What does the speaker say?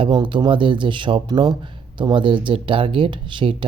এবং তোমাদের যে স্বপ্ন, তোমাদের যে টার্গেট, সেই।